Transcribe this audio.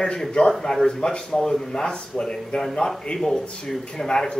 Energy of dark matter is much smaller than mass splitting, then I'm not able to kinematically